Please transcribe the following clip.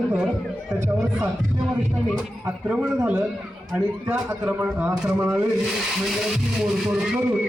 तर त्याच्यावर 700 वर्षांनी आक्रमण झालं आणि त्या आक्रमणावेळी मंदिराची मोडतोड करून.